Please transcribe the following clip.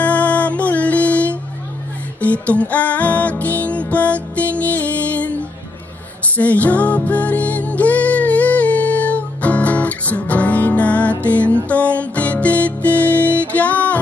Muli itong aking pagtingin sa'yo pa rin, giliw. Sabay natin tong tititigan.